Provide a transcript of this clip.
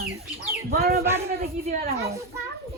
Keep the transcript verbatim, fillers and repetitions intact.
বড় বাড়ি বাড়িতে কি দিবা রাখো?